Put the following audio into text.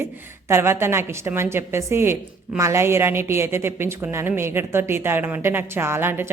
తర్వాత నాకు ఇష్టం అని చెప్పేసి మలాయ్ ఇరానీ టీ అయితే తెప్పించుకున్నాను. మీగడతో టీ తాగడం అంటే నాకు చాలా అంటే.